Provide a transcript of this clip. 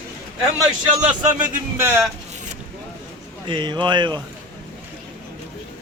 E maşallah Samet'im be. Eyvah eyvah.